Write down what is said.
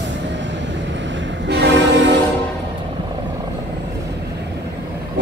(no speech)